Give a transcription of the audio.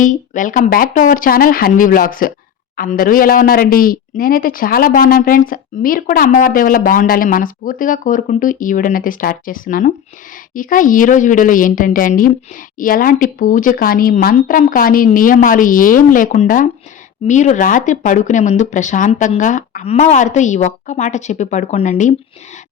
Welcome back to our channel Hanvi vlogs. అందరూ ఎలా ఉన్నారండి? నేనైతే చాలా బాగున్నాను ఫ్రెండ్స్. మీరు కూడా అమ్మవారి దేవుళ్ళ బాగుండాలి మనస్ఫూర్తిగా కోరుకుంటూ ఈ వీడియోని అయితే స్టార్ట్ చేస్తున్నాను. ఇక ఈరోజు వీడియోలో ఏంటంటే అండి, ఎలాంటి పూజ కానీ మంత్రం కానీ నియమాలు ఏం లేకుండా మీరు రాత్రి పడుకునే ముందు ప్రశాంతంగా అమ్మవారితో ఈ ఒక్క మాట చెప్పి పడుకోండి.